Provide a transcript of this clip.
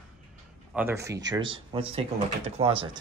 Other features, let's take a look at the closet.